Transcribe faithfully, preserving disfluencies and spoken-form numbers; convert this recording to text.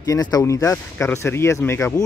Tiene esta unidad, carrocerías Megabús.